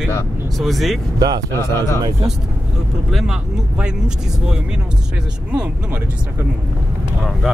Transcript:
Da. Să vă zic? Da, spune să auzim aici. A fost problema, nu, vai, nu știți voi, 1960, nu mă înregistra că nu. Ah, gata.